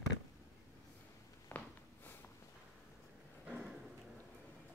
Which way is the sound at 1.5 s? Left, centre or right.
Left.